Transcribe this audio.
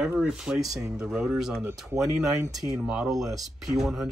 Ever replacing the rotors on the 2019 Model S P100.